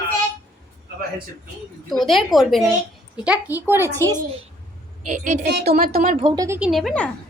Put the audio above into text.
তোদের করবে না। এটা কি করেছিস? তোমার বউটাকে কি নেবে না?